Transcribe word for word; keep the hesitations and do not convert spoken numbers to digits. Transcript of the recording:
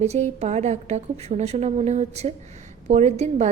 যে এই পা ডাকটা খুব শোনা শোনা মনে হচ্ছে। পরের দিন।